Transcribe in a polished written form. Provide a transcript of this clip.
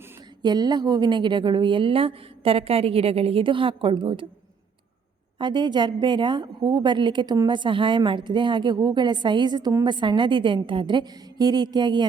ಎಲ್ಲ ಹೂವಿನ ಗಿಡಗಳು, ಎಲ್ಲ ತರಕಾರಿ ಗಿಡಗಳಿಗೆ ಇದು ಹಾಕ್ಕೊಳ್ಬೋದು. ಅದೇ ಜರ್ಬೇರ ಹೂ ಬರಲಿಕ್ಕೆ ತುಂಬ ಸಹಾಯ ಮಾಡ್ತದೆ. ಹಾಗೆ ಹೂಗಳ ಸೈಜ್ ತುಂಬ ಸಣ್ಣದಿದೆ ಅಂತಾದರೆ ಈ ರೀತಿಯಾಗಿ.